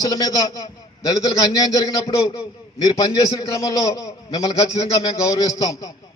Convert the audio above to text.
మీద దళితులకు అన్యాయం జరిగినప్పుడు మీరు పనిచేసిన క్రమంలో మిమ్మల్ని ఖచ్చితంగా మేము గౌరవిస్తాం.